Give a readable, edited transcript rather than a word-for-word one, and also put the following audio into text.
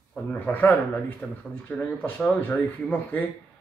Cuando nos bajaron la lista, mejor dicho, el año pasado, ya dijimos que